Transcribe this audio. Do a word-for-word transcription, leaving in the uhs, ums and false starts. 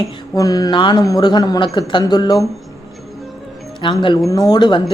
உன் நானும் முருகனும் உனக்கு தந்துள்ளோம். நாங்கள் உன்னோடு வந்து.